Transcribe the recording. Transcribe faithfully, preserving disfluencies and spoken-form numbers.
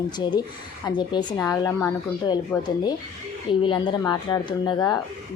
అని చెప్పేసి నాగులమ్మ అనుకుంటూ వెళ్ళిపోతుంది. వీళ్ళందరూ మాట్లాడుతుండగా.